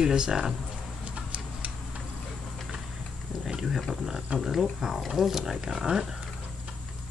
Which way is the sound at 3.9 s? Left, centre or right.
Centre.